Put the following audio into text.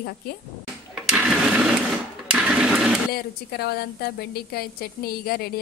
ಹಾಕಿ. ಒಳ್ಳೆಯ ರುಚಿಕರವಾದಂಥ ಬೆಂಡೆಕಾಯಿ ಚಟ್ನಿ ಈಗ ರೆಡಿ.